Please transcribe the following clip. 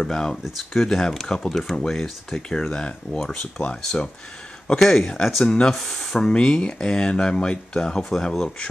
About. It's good to have a couple different ways to take care of that water supply. So, okay, that's enough from me, and I might hopefully have a little